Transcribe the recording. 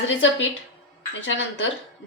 बाजरीचं पीठ, त्याच्यानंतर.